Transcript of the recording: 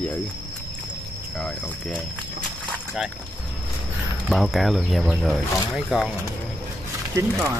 Giữ. Rồi ok. Đây. Báo cá luôn nha mọi người. Còn mấy con? 9 con.